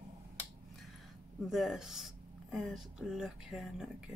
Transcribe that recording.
This is looking good.